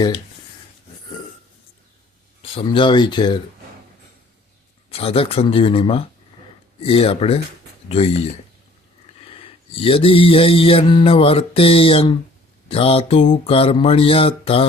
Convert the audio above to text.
સમજાવી છે સાધક સંજીવનીમાં, એ આપણે જોઈએ. યદિ યય્યન્ન વર્તેયં જાતુ કર્મણ્યથ.